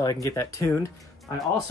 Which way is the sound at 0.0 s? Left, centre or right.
Centre.